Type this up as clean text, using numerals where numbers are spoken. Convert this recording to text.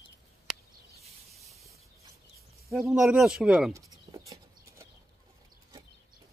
Ve bunları biraz sulayalım.